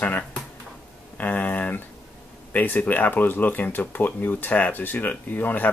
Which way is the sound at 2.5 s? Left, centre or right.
Left.